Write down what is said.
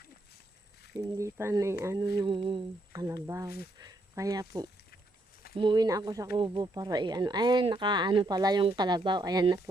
Hindi pa na ano yung kalabaw. Kaya po, umuwi na ako sa kubo para i-ano. Ayan, naka-ano pala yung kalabaw. Ayan na po.